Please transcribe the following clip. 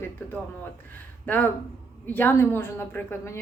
Додому. От, да, я не можу, наприклад, мені.